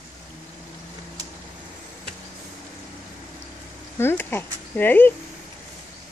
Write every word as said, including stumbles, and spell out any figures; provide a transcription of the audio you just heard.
Okay, you ready?